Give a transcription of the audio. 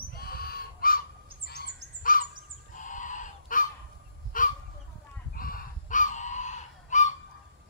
(no speech)